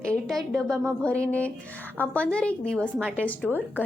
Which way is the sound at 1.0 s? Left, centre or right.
Centre.